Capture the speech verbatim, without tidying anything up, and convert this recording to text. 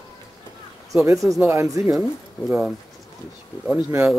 So, willst du uns noch einen singen? Oder nicht? Gut, auch nicht mehr.